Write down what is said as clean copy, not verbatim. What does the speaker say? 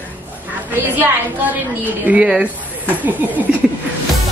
He is your anchor in need. Yes.